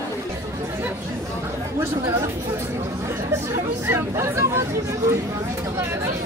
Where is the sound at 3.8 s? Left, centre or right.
Right.